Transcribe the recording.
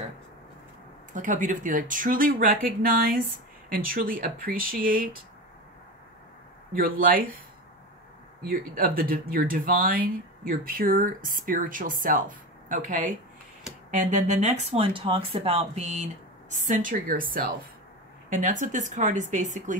Look how beautiful they are. Truly recognize and truly appreciate your life, your divine, your pure spiritual self, okay? And then the next one talks about being center yourself. And that's what this card is basically